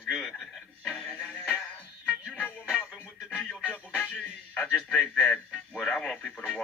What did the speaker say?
Good. You know I'm mobbing with the D.O.G. I just think that what I want people to